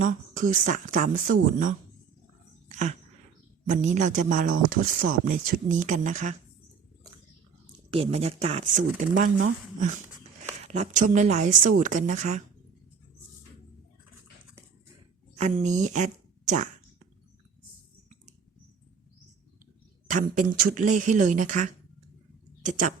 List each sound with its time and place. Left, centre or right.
0.0 s speech: right
3.7 s speech: right
7.9 s speech: right
15.4 s speech: right
20.1 s speech: right